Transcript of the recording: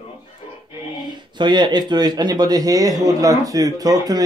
So yeah, if there is anybody here who would like to talk to me.